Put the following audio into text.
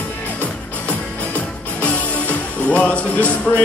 Was it the spring?